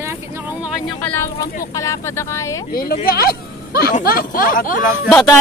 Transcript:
Akit na kung makanyang kalawak ang po kalapad na kaya. Ilog ya. Bata.